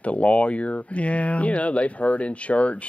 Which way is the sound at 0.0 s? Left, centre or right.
Left.